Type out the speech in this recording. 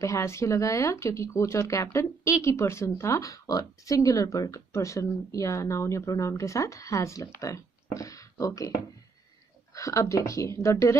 पे हैज क्यों लगाया? क्योंकि कोच और कैप्टन एक ही पर्सन था और सिंगुलर पर्सन या नाउन या प्रोनाउन के साथ हैज लगता है। ओके, अब देखिए, द